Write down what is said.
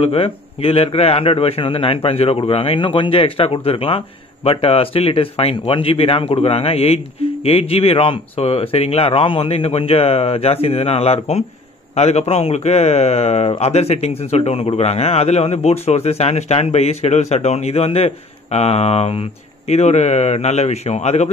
உங்களுக்கு இதில் இருக்கிற ஆண்ட்ராய்டு வெர்ஷன் வந்து 9.0 கொடுக்குறாங்க. இன்னும் கொஞ்சம் எக்ஸ்ட்ரா கொடுத்துருக்கலாம், but still it is fine. 1 GB RAM கொடுக்குறாங்க, 8 GB RAM. So சரிங்களா, ராம் வந்து இன்னும் கொஞ்சம் ஜாஸ்தி இருந்ததுன்னா நல்லாயிருக்கும். அதுக்கப்புறம் உங்களுக்கு அதர் செட்டிங்ஸ்னு சொல்லிட்டு ஒன்று கொடுக்குறாங்க. அதில் வந்து boot sources and stand by, schedule shut down, இது வந்து இது ஒரு நல்ல விஷயம். அதுக்கப்புறம்.